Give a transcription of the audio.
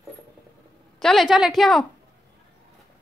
ଚାଲେ, ଚାଲେ, ଠିଆ ହୋ।